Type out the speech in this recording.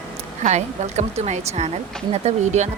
Hi, welcome to my channel. ഇന്നത്തെ video എന്ന്